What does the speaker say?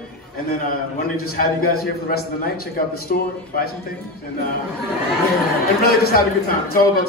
And then I want to just have you guys here for the rest of the night, check out the store, buy some things, and really just have a good time. It's all about